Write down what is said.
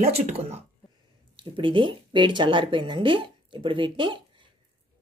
ఇలా చుట్టుకుందాం. ఇప్పుడు ఇది వేడి చల్లారిపోయిందండి. ఇప్పుడు వీటిని